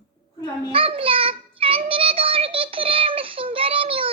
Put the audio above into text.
Kuromi. Abla kendine doğru getirir misin? Göremiyorum.